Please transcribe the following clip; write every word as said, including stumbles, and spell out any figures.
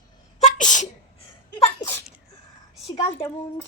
Shigal demon.